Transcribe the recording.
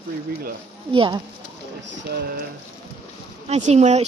Wheeler. Yeah. It's, I seen when.